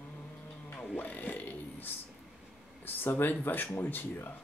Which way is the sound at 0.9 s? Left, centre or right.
Left.